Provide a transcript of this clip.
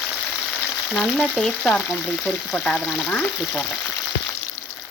நல்ல டேஸ்ட்டாக இருக்கும் இப்படி பொரிச்சு போட்டால். அதனால தான் இப்படி போடுறேன்.